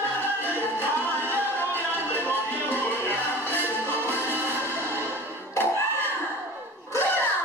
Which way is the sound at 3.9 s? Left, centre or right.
Right.